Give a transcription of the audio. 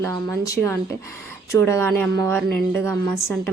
మంచిగా అంటే చూడగానే అమ్మవారు నిండుగా మస్తు అంటే.